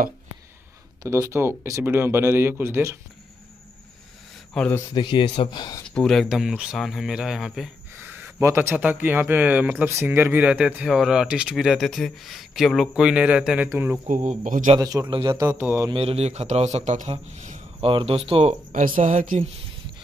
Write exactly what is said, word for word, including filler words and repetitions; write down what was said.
तो दोस्तों इस वीडियो में बने रहिए कुछ देर। और दोस्तों देखिए ये सब पूरा एकदम नुकसान है मेरा यहाँ पे। बहुत अच्छा था कि यहाँ पे मतलब सिंगर भी रहते थे और आर्टिस्ट भी रहते थे, कि अब लोग कोई नहीं रहते, नहीं तो उन लोग को वो बहुत ज़्यादा चोट लग जाता तो और मेरे लिए ख़तरा हो सकता था। और दोस्तों ऐसा है कि।